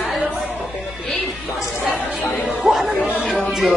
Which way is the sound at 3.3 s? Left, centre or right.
Centre.